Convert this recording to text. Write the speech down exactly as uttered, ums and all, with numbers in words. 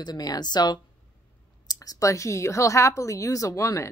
The man. So, but he, he'll happily use a woman.